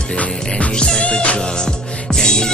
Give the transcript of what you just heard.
Any type of drug, any.